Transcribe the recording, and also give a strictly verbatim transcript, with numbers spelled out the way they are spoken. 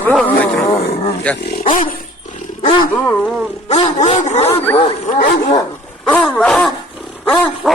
Sakin ol. Gel.